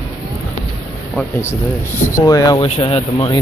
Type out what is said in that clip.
What is this? Boy, I wish I had the money.